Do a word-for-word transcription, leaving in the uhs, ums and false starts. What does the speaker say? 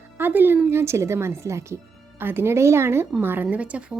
അതിൽ നിന്നും ഞാൻ ചിലത് മനസ്സിലാക്കി. അതിനിടയിലാണ് മറന്നു വെച്ച ഫോൺ.